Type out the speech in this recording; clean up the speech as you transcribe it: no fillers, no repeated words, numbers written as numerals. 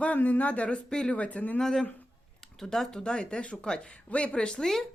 Вам не треба розпилюватися, не треба туди-туди і те шукати. Ви прийшли.